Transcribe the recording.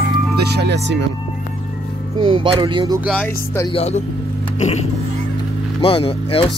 Vou deixar ele assim mesmo. Com o barulhinho do gás, tá ligado? Mano, é o